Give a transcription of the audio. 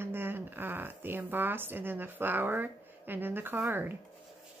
And then the embossed, and then the flower, and then the card.